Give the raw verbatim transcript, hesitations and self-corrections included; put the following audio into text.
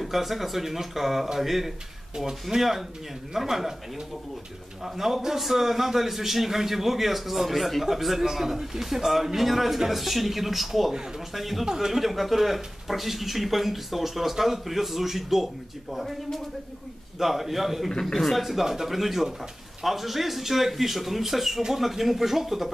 В конце концов, немножко о, о вере. Вот. Ну, я, не, нормально. Они оба блогеры, да. А на вопрос, э, надо ли священникам идти в блоги, я сказал, обязательно, обязательно надо. А, мне не нравится, когда священники идут в школы, потому что они идут к людям, которые практически ничего не поймут из того, что рассказывают, придется заучить догмы, типа. Которые не могут от них уйти. Да, я, и, кстати, да, это принудиловка. А в Ж Ж, если человек пишет, он написать что угодно, к нему пришел кто-то,